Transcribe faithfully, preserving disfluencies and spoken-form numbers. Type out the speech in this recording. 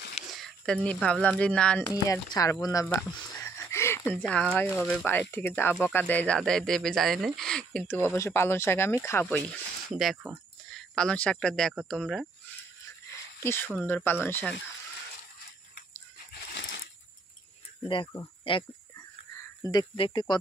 তা নিয়ে ভাবলাম যে না নিয়ে আর ছাড়বো না, বা যা হয় হবে, বাইরে থেকে যা বকা দেয় যা দেয় দেবে জানি না, কিন্তু অবশ্য পালং শাক আমি খাবোই। দেখো পালং শাকটা দেখো তোমরা, কি সুন্দর পালং শাক। দেখো এক দেখতে দেখতে কত।